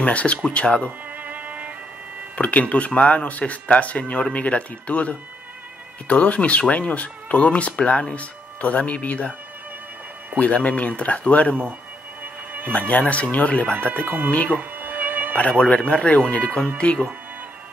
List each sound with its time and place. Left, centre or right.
0.0 s speech: left
0.8 s violin: right
2.3 s speech: left
10.4 s speech: left
12.7 s speech: left
14.0 s speech: right
14.5 s music: right
15.3 s speech: left